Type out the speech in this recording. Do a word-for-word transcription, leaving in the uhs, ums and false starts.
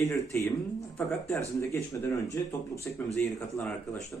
Belirteyim. Fakat dersimize geçmeden önce topluluk sekmemize yeni katılan arkadaşlar.